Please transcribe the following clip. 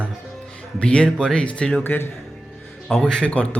বিয়ের পরে স্ত্রীলোকের অবশ্যই কর্তব্য।